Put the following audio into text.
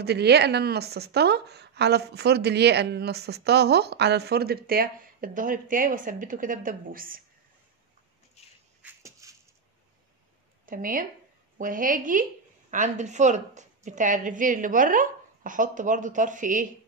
الياقه اللي أنا نصصتها على فرد الياقه اللي نصصتها اهو على الفرد بتاع الظهر بتاعي، واثبته كده بدبوس. تمام. وهاجي عند الفرد بتاع الريفير اللي بره هحط برضو طرف إيه؟